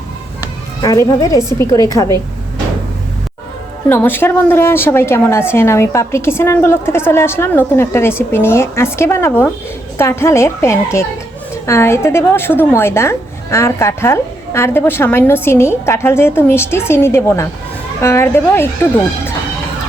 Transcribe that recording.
আর এভাবে রেসিপি করে খাবে। নমস্কার বন্ধুরা, সবাই কেমন আছেন? আমি পাপড়ি kitchen and blog থেকে চলে আসলাম নতুন একটা রেসিপি নিয়ে। আজকে বানাবো কাঁঠালের প্যানকেক। এতে দেব শুধু ময়দা আর কাঁঠাল, আর দেব সামান্য চিনি। কাঁঠাল যেহেতু মিষ্টি, চিনি দেব না। আর দেব একটু দুধ।